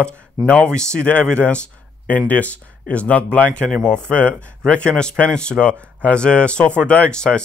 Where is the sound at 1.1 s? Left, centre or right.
Left.